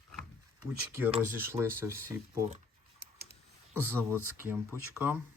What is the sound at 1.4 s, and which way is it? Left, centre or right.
Speech, centre.